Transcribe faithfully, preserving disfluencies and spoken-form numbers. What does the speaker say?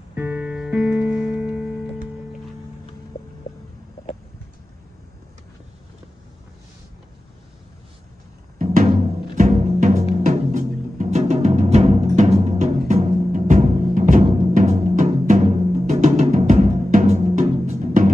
(no speech)